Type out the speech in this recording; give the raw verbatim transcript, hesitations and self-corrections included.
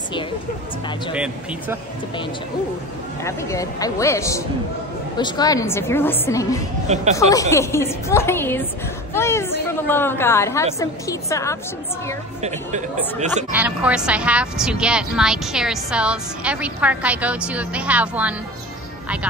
Here. It's a bad joke. Banned pizza? It's a banned joke. Ooh, that'd be good. I wish. Busch Gardens, if you're listening, please, please, please, for the love of God, have some pizza options here. Please. And of course, I have to get my carousels. Every park I go to, if they have one, I got.